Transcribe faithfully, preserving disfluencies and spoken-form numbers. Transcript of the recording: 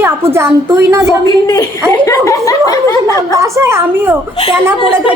আপু জানতোই না যে আমি না, বাসায় আমিও তেনা পড়ে থাকি।